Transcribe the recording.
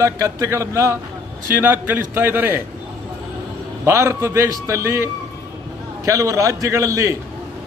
ಕತ್ತೆಗಳನ್ನ ಚೀನಾಕ್ಕೆ ಕಳಿಸ್ತಾ ಇದ್ದಾರೆ. ಭಾರತ ದೇಶದಲ್ಲಿ ಕೆಲವು ರಾಜ್ಯಗಳಲ್ಲಿ.